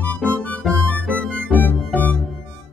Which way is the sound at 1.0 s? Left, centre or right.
Centre.